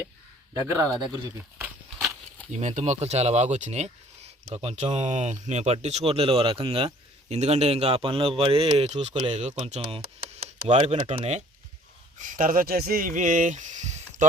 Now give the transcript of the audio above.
దగ్గర రారా, దగ్గర చూపి. ఈ మెంతి మొక్కలు చాలా బాగా వచ్చినాయి. ఇంకా కొంచెం మేము పట్టించుకోవట్లేదు ఒక రకంగా, ఎందుకంటే ఇంకా ఆ పనిలో పడి చూసుకోలేదు, కొంచెం వాడిపోయినట్టున్నాయి. తర్వాత వచ్చేసి ఇవి.